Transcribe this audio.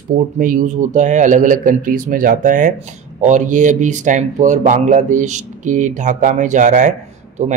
Port में use होता है, अलग अलग कंट्रीज़ में जाता है और ये अभी इस टाइम पर बांग्लादेश के ढाका में जा रहा है। तो मैं।